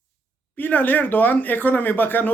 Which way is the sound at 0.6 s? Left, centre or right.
Left.